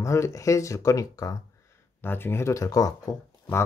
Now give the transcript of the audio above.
해질 거니까 나중에 해도 될 것 같고.